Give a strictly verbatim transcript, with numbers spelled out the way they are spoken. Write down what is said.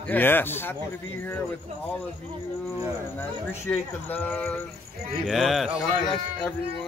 Yes. I'm happy to be here with all of you, and I appreciate the love. Yes. God bless everyone.